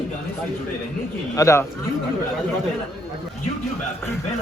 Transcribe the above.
അതാ.